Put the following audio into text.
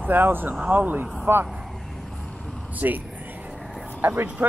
Thousand, holy fuck. See, average person.